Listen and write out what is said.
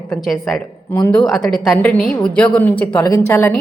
వ్యక్తం చేశాడు. ముందు అతడి తండ్రిని ఉద్యోగం నుంచి తొలగించాలని.